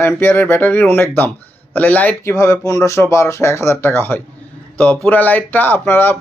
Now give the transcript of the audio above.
অ্যাম্পিয়ারের ব্যাটারির অনেক দাম, তাহলে লাইট কিভাবে 1500, 1200, 1000 টাকা হয়? তো পুরা লাইটটা আপনারা